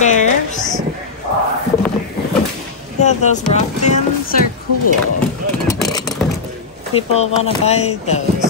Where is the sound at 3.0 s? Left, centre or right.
Left.